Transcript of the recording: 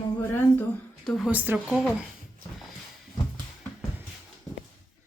В оренду довгостроково.